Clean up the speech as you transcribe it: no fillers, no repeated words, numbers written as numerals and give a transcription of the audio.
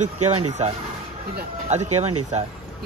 ಇದು ಕೇವಂಡಿಸಾ? ಅದು ಕೇವಂಡಿಸಾ?